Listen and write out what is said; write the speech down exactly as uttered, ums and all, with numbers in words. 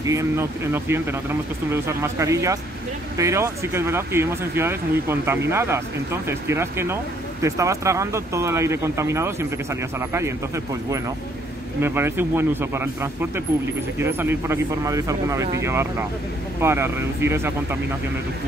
Aquí en, en Occidente no tenemos costumbre de usar mascarillas, pero sí que es verdad que vivimos en ciudades muy contaminadas. Entonces, quieras que no, te estabas tragando todo el aire contaminado siempre que salías a la calle. Entonces, pues bueno, me parece un buen uso para el transporte público y si quieres salir por aquí por Madrid alguna vez y llevarla para reducir esa contaminación de tus